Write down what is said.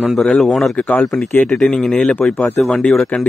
நண்பர்கள் ஓனருக்கு கால் பண்ணி கேட்டுட்டு நீங்கள் நேரில் போய் பார்த்து வண்டியோட கண்டிஷன்.